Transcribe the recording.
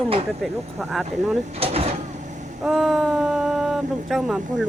Một cái lúc họ à bên nó nữa. Ô, lông trâu mà phun.